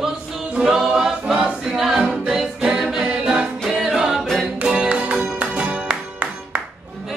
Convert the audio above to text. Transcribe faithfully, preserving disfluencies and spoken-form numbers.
Con sus trovas fascinantes que me las quiero aprender.